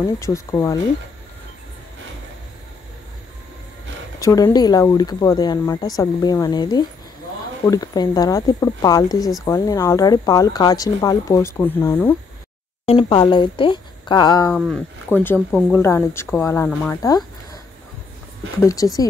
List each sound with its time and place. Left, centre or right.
0.0 s speech: centre
4.2 s speech: centre
12.8 s speech: left
14.5 s speech: centre
18.6 s speech: centre